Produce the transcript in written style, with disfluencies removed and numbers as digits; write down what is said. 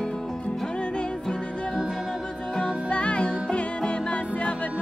Gonna dance with the devil till my boots are on fire. Can't hate myself, but